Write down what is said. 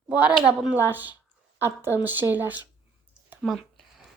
Bu arada bunlar attığımız şeyler. Tamam.